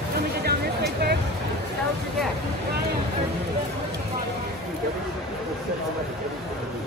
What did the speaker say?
Let me go down this way first. How's your deck?